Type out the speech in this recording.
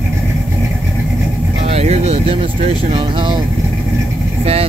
Alright, here's a demonstration on how fast